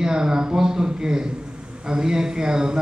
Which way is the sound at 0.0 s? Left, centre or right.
Centre.